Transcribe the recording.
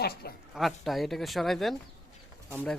আটটা। এটাকে সরাই দেন আমরা।